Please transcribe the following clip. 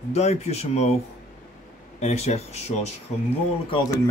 Duimpjes omhoog. En ik zeg zoals gewoonlijk altijd.